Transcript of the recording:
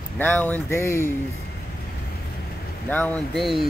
Nowadays,